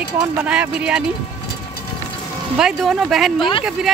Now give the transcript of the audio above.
कौन बनाया बिरयानी? भाई दोनों बहन मिल के बिरयानी।